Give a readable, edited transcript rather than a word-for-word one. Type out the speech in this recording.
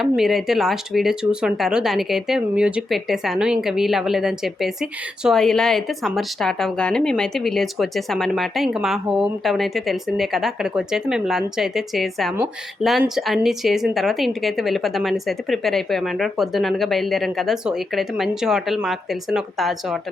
మీరైతే last video చూసుంటారు, దానికైతే మ్యూజిక్ పెట్టేశాను, ఇంకా వీలు అవ్వలేదని చెప్పేసి. సో ఇలా అయితే సమ్మర్ స్టార్ట్ అవ్వగానే మేమైతే విలేజ్కి వచ్చేసామన్నమాట. ఇంకా మా హోమ్ టౌన్ అయితే తెలిసిందే కదా, అక్కడికి వచ్చి అయితే మేము లంచ్ అయితే చేసాము. లంచ్ అన్నీ చేసిన తర్వాత ఇంటికైతే వెళ్ళిపోదాం అనేసి అయితే ప్రిపేర్ అయిపోయామన్నమాట. పొద్దుననగా బయలుదేరాం కదా. సో ఇక్కడైతే మంచి హోటల్, మాకు తెలిసిన ఒక తాజ్ హోటల్.